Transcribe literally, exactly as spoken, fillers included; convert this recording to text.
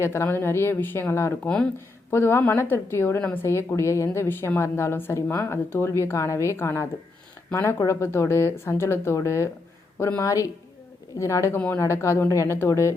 ஏற்றலாம் வந்து நிறைய விஷயங்கள்லாம் இருக்கும். பொதுவாக மன திருப்தியோடு நம்ம செய்யக்கூடிய எந்த விஷயமா இருந்தாலும் சரிமா, அது தோல்வியை காணவே காணாது. மனக்குழப்பத்தோடு, சஞ்சலத்தோடு, ஒரு மாதிரி இது நடக்குமோ நடக்காதோன்ற எண்ணத்தோடு.